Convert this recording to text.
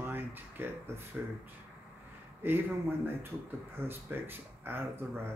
Trying to get the food. Even when they took the perspex out of the road.